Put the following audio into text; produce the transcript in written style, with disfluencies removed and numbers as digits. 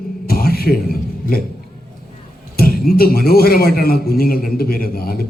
ഭാഷയാണ് അല്ലേ? എന്ത് മനോഹരമായിട്ടാണ് ആ കുഞ്ഞുങ്ങൾ രണ്ടുപേരത്.